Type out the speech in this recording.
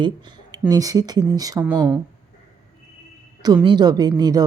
নিশীথিনী সম, তুমি রবে নীরবে।